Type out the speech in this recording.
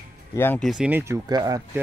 Yang di sini juga ada.